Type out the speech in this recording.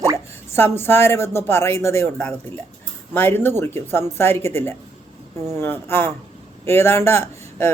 സംസാരമെന്ന് പറയുന്നതേ ഉണ്ടാകത്തില്ല. മരുന്ന് കുറിക്കും, സംസാരിക്കത്തില്ല. ഏതാണ്ട്.